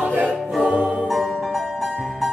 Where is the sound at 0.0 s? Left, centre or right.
Right.